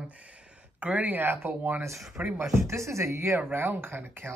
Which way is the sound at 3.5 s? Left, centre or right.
Right.